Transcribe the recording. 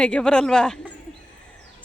ಹೇಗೆ ಬರಲ್ವಾ?